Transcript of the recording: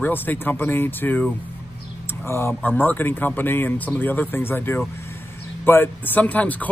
Real estate company to our marketing company and some of the other things I do. But sometimes